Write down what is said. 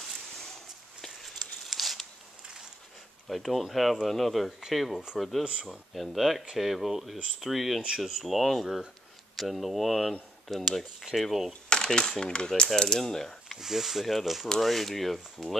I don't have another cable for this one, and that cable is 3 inches longer than the cable casing that I had in there. I guess they had a variety of